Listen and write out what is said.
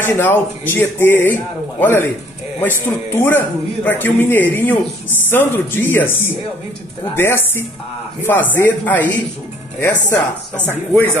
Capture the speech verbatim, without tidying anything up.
Marginal Tietê, hein? Olha ali, uma estrutura para que o mineirinho Sandro Dias pudesse fazer aí essa, essa coisa.